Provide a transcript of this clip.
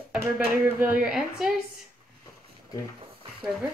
Everybody reveal your answers. Three. River.